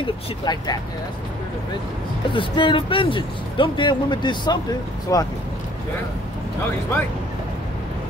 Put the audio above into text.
Of shit like that. Yeah, that's the spirit of vengeance. That's the spirit of vengeance. Them damn women did something. Slocky. Yeah. No, he's right.